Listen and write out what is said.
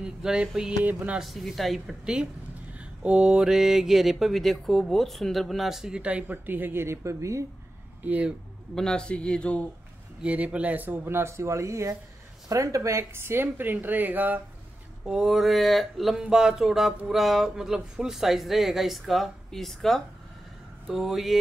गले पे ये बनारसी की टाई पट्टी और घेरे पे भी देखो बहुत सुंदर बनारसी की टाई पट्टी है। घेरे पे भी ये बनारसी की जो घेरे पे लेस है वो बनारसी वाली ही है। Front back same print रहेगा और लंबा चौड़ा पूरा मतलब फुल साइज रहेगा इसका पीस का। तो ये।